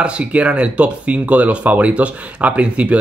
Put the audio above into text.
Siquiera en el top 5 de los favoritos a principio.